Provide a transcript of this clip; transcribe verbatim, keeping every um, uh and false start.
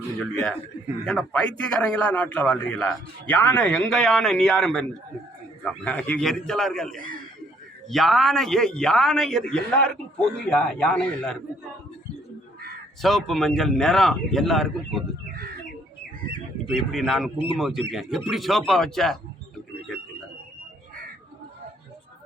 சொல்லுவியா? ஏன்னா பைத்தியக்காரங்களா நாட்டில் வாழ்றீங்களா? யானை எங்க யானை, நீ யாரும் பெண் எரிச்சலா இருக்கா இல்லையா? யானை ஏ யானை எது- எல்லாருக்கும் பொது. யா யானை எல்லாருக்கும் பொது. சிவப்பு மஞ்சள் நிறம் எல்லாருக்கும் பொது. இப்போ எப்படி நான் குங்குமம் வச்சிருக்கேன், எப்படி சிவப்பா வச்ச அப்படின்னு கேட்கல.